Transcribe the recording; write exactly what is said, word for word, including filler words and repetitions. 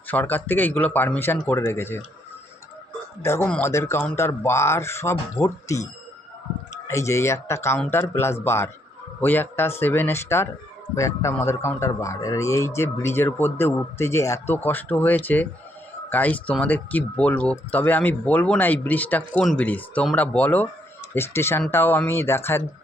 সরকার থেকে এইগুলো পারমিশন করে রেখেছে। দেখো মদের কাউন্টার, বার সব ভর্তি। এই যে এই একটা কাউন্টার প্লাস বার, ওই একটা সেভেন স্টার, ওই একটা মদের কাউন্টার বার। আর এই যে ব্রিজের উপর দিয়ে উঠতে যে এত কষ্ট হয়েছে গাইস, তোমাদের কি বলবো। তবে আমি বলবো না এই ব্রিজটা কোন ব্রিজ, তোমরা বলো। স্টেশনটাও আমি দেখা।